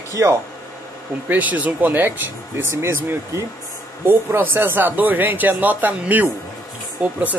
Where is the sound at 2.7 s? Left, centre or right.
Right.